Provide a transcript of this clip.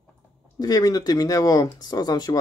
2 minuty minęło, sos nam się